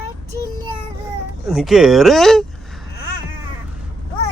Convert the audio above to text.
നീ കേറ്.